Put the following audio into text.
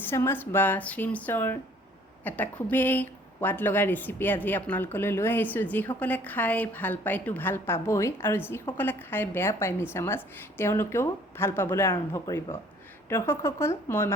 মিছা মাছ বা শ্ৰিম্পছৰ এটা খুবেই সোৱাদ লগা ৰেচিপি আজি আপোনালোকলৈ লৈ আহিছোঁ। যিসকলে খাই ভাল পায়তো ভাল পাবই, আৰু যিসকলে খাই বেয়া পায় মিছা মাছ, তেওঁলোকেও ভাল পাবলৈ আৰম্ভ কৰিব। দৰ্শকসকল, মই।